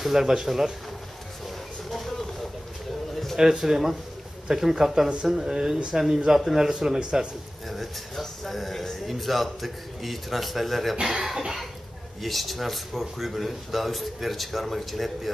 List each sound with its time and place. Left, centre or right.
0.0 s speech: centre
1.9 s vehicle: centre
3.3 s speech: centre
7.0 s speech: right
7.7 s speech: centre